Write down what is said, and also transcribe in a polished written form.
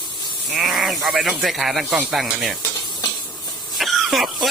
ต่อไปต้องใช้ขาตั้งกล้องตั้งนะเนี่ย